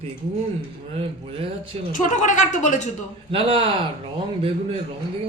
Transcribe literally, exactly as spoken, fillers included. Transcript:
বেগুন মানে বোঝা যাচ্ছে না। ছোট করে কাটতে বলেছো তো। না না, রং, বেগুনের রং দেখে।